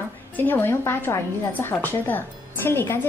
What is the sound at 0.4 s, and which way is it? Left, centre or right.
A woman's voice, left.